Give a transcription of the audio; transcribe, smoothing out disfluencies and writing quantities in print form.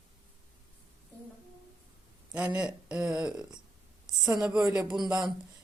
Bilmem. Yani sana böyle bundan